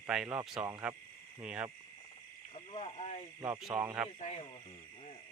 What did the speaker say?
ไปรอบสองครับ นี่ครับ รอบสองครับ